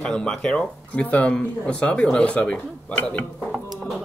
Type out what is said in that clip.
Kind of mackerel. With wasabi or no wasabi? Wasabi.